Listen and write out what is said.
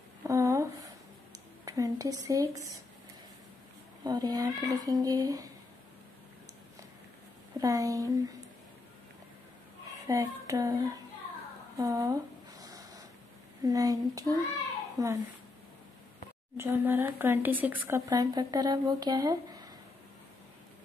Of 26 और यहाँ पे लिखेंगे prime factor of 91। जो हमारा 26 का प्राइम फैक्टर है वो क्या है?